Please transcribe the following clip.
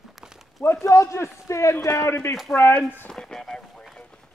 Let's all just stand down and be friends.